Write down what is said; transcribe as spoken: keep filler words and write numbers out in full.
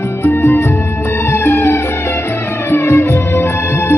(no speech)